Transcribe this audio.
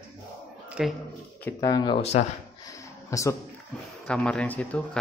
Oke, kita nggak usah ngesut kamar yang situ.